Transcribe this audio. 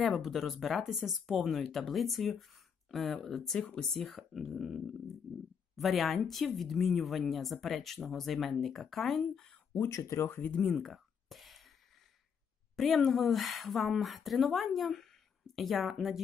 Треба буде розбиратися з повною таблицею цих усіх варіантів відмінювання заперечного займенника kein у чотирьох відмінках. Приємного вам тренування! Я надію,